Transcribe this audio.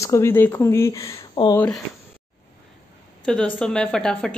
उसको भी देखूंगी। और तो दोस्तों मैं फटाफट।